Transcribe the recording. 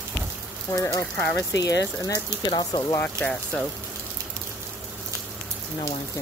Where the little privacy is, and that you could also lock that so no one can.